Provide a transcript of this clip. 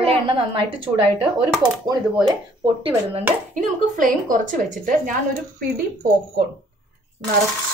എണ്ണ നന്നായിട്ട് ചൂടായിട്ട് ഒരു പോപ്കോൺ ഇതുപോലെ പൊട്ടി വരുന്നുണ്ട്. ഇനി നമുക്ക് ഫ്ലെയിം കുറച്ച് വെച്ചിട്ട് ഞാനൊരു പിടി പോപ്കോൺ നിറച്ച്.